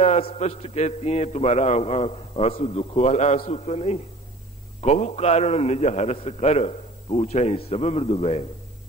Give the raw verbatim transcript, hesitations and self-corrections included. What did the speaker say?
स्पष्ट कहती हैं, तुम्हारा आंसू दुख वाला आंसू तो नहीं। कहु कारण निज हर्ष कर, पूछे सब मृदु बैन।